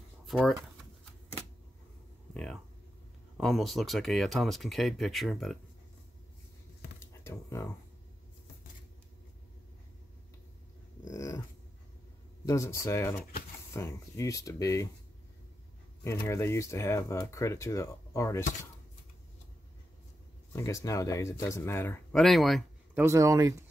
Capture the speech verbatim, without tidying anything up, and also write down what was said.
For it. Yeah. Almost looks like a, a Thomas Kinkade picture, but I don't know. Uh, doesn't say, I don't think. It used to be in here. They used to have uh, credit to the artist. I guess nowadays it doesn't matter. But anyway, those are the only